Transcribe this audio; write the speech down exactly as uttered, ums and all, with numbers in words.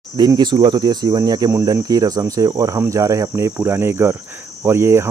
दिन की शुरुआत होती है शिवन्या के मुंडन की रस्म से और हम जा रहे हैं अपने पुराने घर। और ये हम।